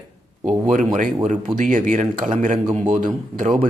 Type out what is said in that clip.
ஒவ்வொரு முறை ஒரு புதிய வீரன் களமிறங்கும் போதும் திரௌபதி.